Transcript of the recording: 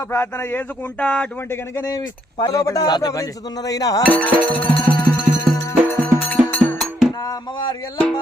ప్రార్థన చేసుకుంటా అటువంటి కనుకనేమి పరలోపట ప్రవహిస్తున్నదైనా నా అమ్మవారు ఎల్లమ్మ.